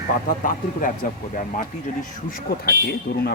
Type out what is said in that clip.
পাতা তাড়াতাড়ি করে অ্যাবজর্ব করবে। আর মাটি যদি শুষ্ক থাকে, ধরুন।